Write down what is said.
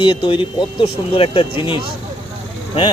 দিয়ে তৈরি কত সুন্দর একটা জিনিস। হ্যাঁ।